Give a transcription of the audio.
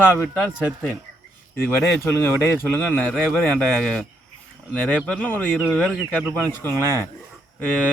விட்டால் செத்தேன். இதுக்கு விடையை சொல்லுங்கள், விடையை சொல்லுங்கள். நிறைய பேர் என்கிட்ட, நிறைய பேர்னா ஒரு 20 பேருக்கு கேட்டிருப்பான்னு வச்சுக்கோங்களேன்.